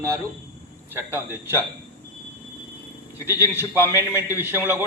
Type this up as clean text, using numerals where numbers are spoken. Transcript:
చట్టం తెచ్చారు. Citizenship amendment విషయంలో కూడా.